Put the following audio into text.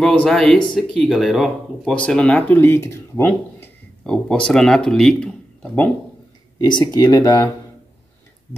Vai usar esse aqui, galera, ó, o porcelanato líquido, tá bom? O porcelanato líquido, tá bom? Esse aqui ele é da